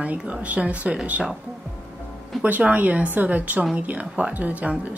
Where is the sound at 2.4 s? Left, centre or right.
Right.